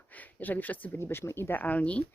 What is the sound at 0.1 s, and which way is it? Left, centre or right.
Speech, left.